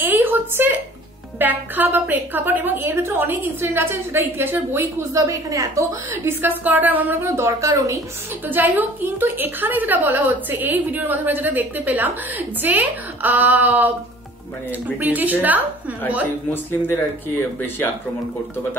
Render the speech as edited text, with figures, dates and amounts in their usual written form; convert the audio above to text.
এই হচ্ছে ব্যাখ্যা বা প্রেক্ষাপট, এবং এর ভেতরে অনেক ইনসিডেন্ট আছে, সেটা ইতিহাসের বই খুঁজতে হবে, এখানে এত ডিসকাস করাটা আমার মনে হয় কোনো দরকারও নেই। তো যাই হোক, কিন্তু এখানে যেটা বলা হচ্ছে এই ভিডিওর মাধ্যমে যেটা দেখতে পেলাম যে মানে ব্রিটিশরা মুসলিমদের আর কি বেশি আক্রমণ করতো বা।